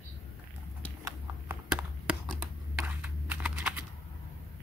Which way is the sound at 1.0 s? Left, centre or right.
Centre.